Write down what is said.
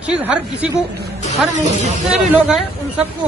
चीज हर किसी को, हर जितने भी लोग हैं उन सबको।